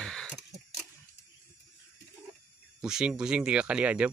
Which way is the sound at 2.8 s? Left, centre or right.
Centre.